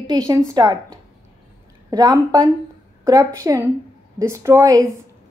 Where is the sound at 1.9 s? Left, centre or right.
Centre.